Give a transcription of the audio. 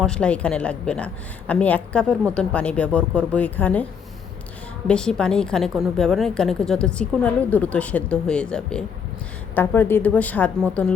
মশলা এখানে লাগবে না। আমি 1 কাপের মতন পানি ব্যবহার করব এখানে। বেশি পানি এখানে কোনো ব্যবহার নেই, কেন কি যত চিকন আলু দ্রুত সেদ্ধ হয়ে যাবে। তারপরে দিয়ে দেবো স্বাদ মতন।